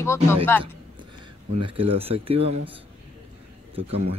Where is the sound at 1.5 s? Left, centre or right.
Right.